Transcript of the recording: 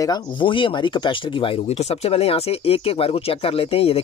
वो ही हमारी कैपेसिटर की वायर होगी। तो सबसे पहले यहाँ से एक एक वायर को चेक कर लेते हैं। ये।